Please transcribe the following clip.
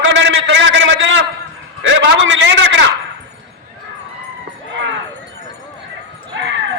మీరు తిరగకండి మధ్యలో. ఏ బాబు, మీరు లేండి అక్కడ.